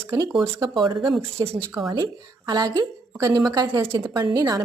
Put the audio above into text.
కోర్స్గా పౌడర్గా mix చేసి ఉంచుకోవాలి. అలాగే ఒక నిమ్మకాయ సైజు చింతపండుని.